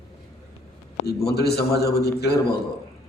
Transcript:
ಈ ಗೊಂದಳಿ ಸಮಾಜ ಬಗ್ಗೆ ಕೇಳಿರ್ಬೋದು.